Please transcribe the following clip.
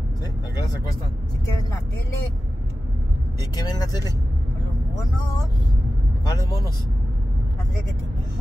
¿Sí? ¿A qué hora se acuestan? Si quieres la tele. ¿Y qué ven en la tele? Los monos. ¿Cuáles monos? La tele que tenemos.